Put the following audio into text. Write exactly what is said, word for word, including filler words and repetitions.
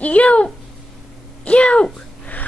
You! You!